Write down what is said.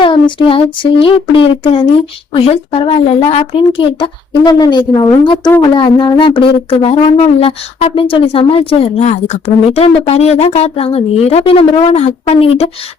மிஸ்டி ஆயிடுச்சு, ஏன் இப்படி இருக்க நீ, உன் ஹெல்த் பரவாயில்ல அப்படின்னு கேட்டா, இல்ல இல்ல நேற்று நான் ஒழுங்கா தூங்கல, அதனாலதான் அப்படி இருக்கு, வேற ஒன்றும் இல்லை அப்படின்னு சொல்லி சமாளிச்சிடுறா. அதுக்கப்புறமேட்டு நம்ம பரியை தான் காட்டுறாங்க. நேரா போய் நம்ம ரோவனை ஹக் பண்ணிக்கிட்டு,